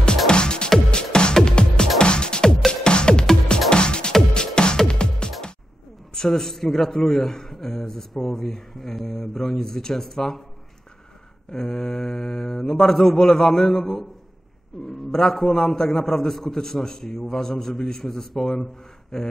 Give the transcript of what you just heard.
Przede wszystkim gratuluję zespołowi Broni zwycięstwa. No bardzo ubolewamy, no bo brakło nam tak naprawdę skuteczności. Uważam, że byliśmy zespołem